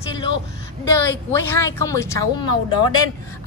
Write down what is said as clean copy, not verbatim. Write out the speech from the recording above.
Cielo đời cuối 2016 màu đỏ đen.